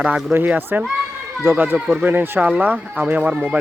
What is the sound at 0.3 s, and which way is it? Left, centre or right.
Speech, right.